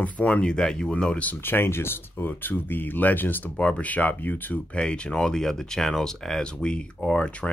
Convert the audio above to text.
Inform you that you will notice some changes to the Legendz the Barbershop YouTube page and all the other channels as we are